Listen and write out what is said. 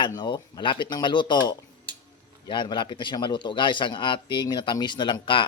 Oh, malapit nang maluto. Yan, malapit na siyang maluto guys, ang ating minatamis na langka.